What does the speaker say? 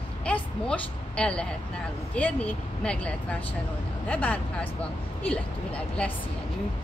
Ezt most el lehet nálunk érni, meg lehet vásárolni a webáruházban, illetőleg lesz ilyenünk.